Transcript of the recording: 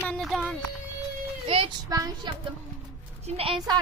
Ben de devam. 3. Ben 3 yaptım. Şimdi Ensar.